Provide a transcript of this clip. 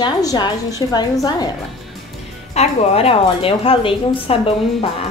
Já já a gente vai usar ela. Agora, olha, eu ralei um sabão em barra.